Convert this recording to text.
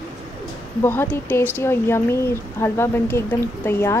बहुत ही टेस्टी और यमी हलवा बनके एकदम तैयार।